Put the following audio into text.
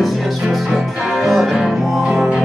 Sur ce avec moi.